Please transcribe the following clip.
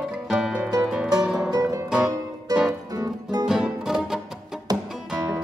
(no speech)